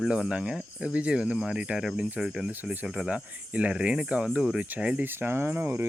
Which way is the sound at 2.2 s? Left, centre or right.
Centre.